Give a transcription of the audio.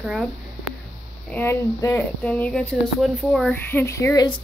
Crab. And then you go to this wooden floor, and here is